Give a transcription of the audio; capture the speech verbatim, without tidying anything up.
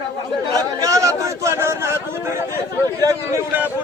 काला तुम्ही तोंडावर हात उतरते. एक निवडा.